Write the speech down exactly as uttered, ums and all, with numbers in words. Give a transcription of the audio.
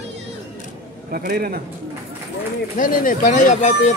खड़े रहना। नहीं नहीं नहीं पहले आप।